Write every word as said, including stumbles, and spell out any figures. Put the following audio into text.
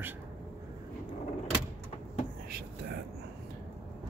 Shut that.